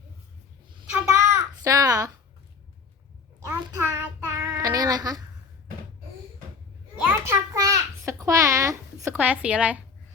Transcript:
ทาดา Star. ยาทาตา อันนี้อะไรคะ ยาทาแคว Square square สีอะไร?